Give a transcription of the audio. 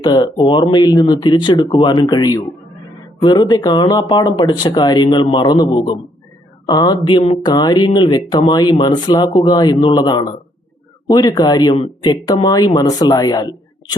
ഓർമ്മയിൽ നിന്ന് തിരിച്ചെടുക്കുവാനും കഴിയൂ. വെറുതെ കാണാപ്പാഠം പഠിച്ച കാര്യങ്ങൾ മറന്നുപോകും. ആദ്യം കാര്യങ്ങൾ വ്യക്തമായി മനസ്സിലാക്കുക എന്നുള്ളതാണ്. ഒരു കാര്യം വ്യക്തമായി മനസ്സിലായാൽ.